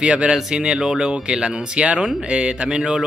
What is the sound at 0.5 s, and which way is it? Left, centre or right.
Speech, centre.